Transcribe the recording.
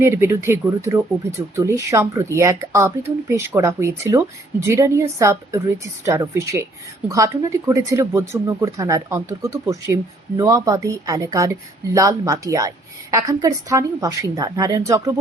এর বিরুদ্ধে গুরুতর অভিযোগ তুলে সম্প্রতি এক আবেদন পেশ করা হয়েছিল জিরানিয়া সাব রেজিস্ট্রার অফিসে। ঘটনাটি ঘটেছিল বোধজংনগর থানার অন্তর্গত পশ্চিম নোয়াবাদী এলাকার লালমাটিয়ায়। এখানকার স্থানীয় বাসিন্দা নারায়ণ চক্রবর্তী।